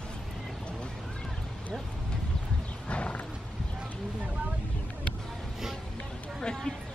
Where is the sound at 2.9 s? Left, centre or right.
Left.